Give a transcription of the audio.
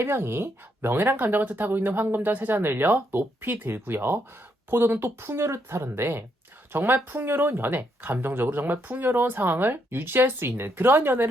세 명이 명예란 감정을 뜻하고 있는 황금잔 세 잔을요 높이 들고요. 포도는 또 풍요를 뜻하는데 정말 풍요로운 연애, 감정적으로 정말 풍요로운 상황을 유지할 수 있는 그런 연애를.